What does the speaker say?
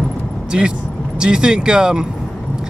Do you think?